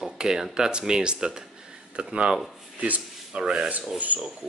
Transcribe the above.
Okay, and that means that now this area is also cool.